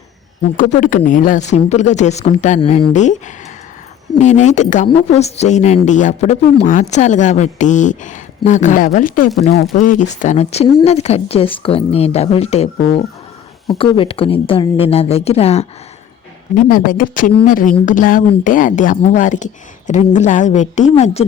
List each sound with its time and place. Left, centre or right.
0.5 s speech: left
16.6 s speech: left